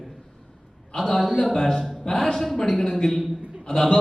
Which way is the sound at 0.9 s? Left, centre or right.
Centre.